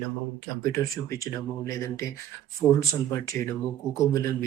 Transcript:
Computer చూపించడము, లేదంటే phones అలవాటు చేయడము, కోకోమెలన్.